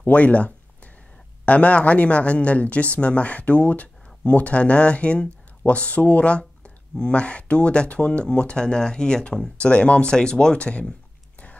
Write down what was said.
Wayla, أما علم أن الجسم محدود متناهٍ والصورة محدودة متناهية. So the Imam says, woe to him.